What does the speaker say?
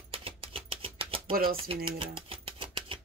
What else, mi negra?